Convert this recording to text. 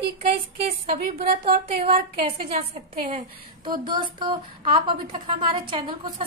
21 के सभी व्रत और त्योहार कैसे जान सकते हैं। तो दोस्तों, आप अभी तक हमारे चैनल को